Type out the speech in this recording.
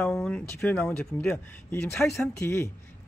지표에 나온 제품인데요. 이게 지금 43T.